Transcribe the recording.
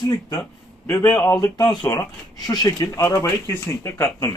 Kesinlikle bebeği aldıktan sonra şu şekil arabaya kesinlikle katlamayın.